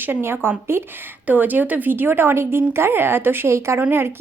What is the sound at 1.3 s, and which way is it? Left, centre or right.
Speech, right.